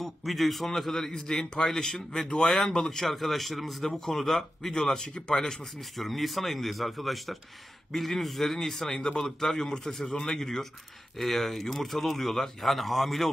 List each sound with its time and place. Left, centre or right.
0.0 s a man's voice: centre
5.9 s a man's voice: centre